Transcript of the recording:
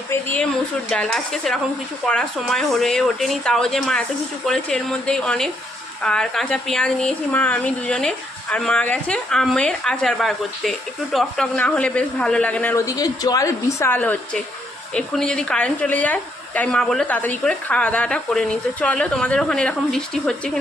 পেঁপে দিয়ে মুসুর ডাল। আজকে সেরকম কিছু করার সময় হয়ে ওঠেনি, তাও যে মা এত কিছু করেছে এর মধ্যেই অনেক। আর কাঁচা পেঁয়াজ নিয়েছি মা আমি দুজনে, আর মা গেছে আমের আচার বার করতে। একটু টক টক না হলে বেশ ভালো লাগে না। আর ওদিকে জল বিশাল হচ্ছে, এক্ষুনি যদি কারেন্ট চলে যায়, তাই মা বললো তাড়াতাড়ি করে খাওয়া দাওয়াটা করে নিই। তো চলো, তোমাদের ওখানে এরকম বৃষ্টি হচ্ছে কি?